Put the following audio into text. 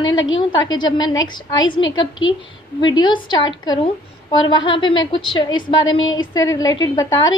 लगी हूँ ताकि जब मैं next eyes makeup की वीडियो स्टार्ट करूँ और वहाँ पे मैं कुछ इस बारे में इससे रिलेटेड बता रही।